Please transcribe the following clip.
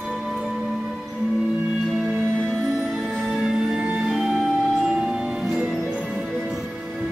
(no speech)